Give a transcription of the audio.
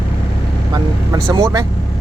มัน smooth ไหม